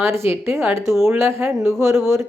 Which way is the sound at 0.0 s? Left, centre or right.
Right.